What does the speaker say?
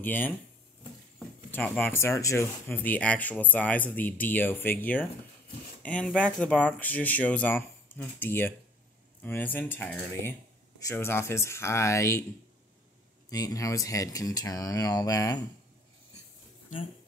Again, top box art shows the actual size of the Zi-O figure. And back of the box just shows off Zi-O in its entirety. Shows off his height and how his head can turn and all that.